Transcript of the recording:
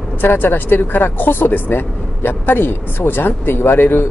チャラチャラしてるからこそですね、やっぱりそうじゃんって言われる。